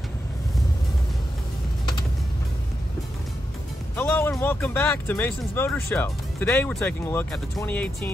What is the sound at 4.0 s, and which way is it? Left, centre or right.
Speech, centre.